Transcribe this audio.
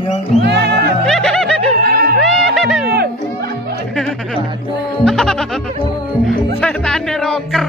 Setane rocker.